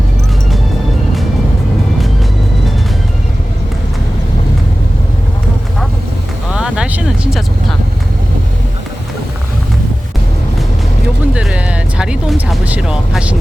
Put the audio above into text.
아, 날씨는 진짜 좋다. 요분들은 자리돔 잡으시러 가신.